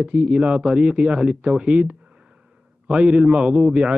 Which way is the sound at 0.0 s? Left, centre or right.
Right.